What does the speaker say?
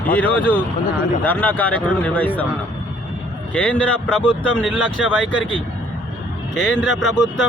ఈరోజు ధర్నా కార్యక్రమం నిర్వహిస్తూ ఉన్నాం. కేంద్ర ప్రభుత్వం నిర్లక్ష్య వైఖరికి, కేంద్ర ప్రభుత్వం.